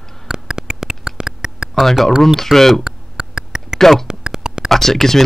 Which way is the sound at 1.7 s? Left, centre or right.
Centre.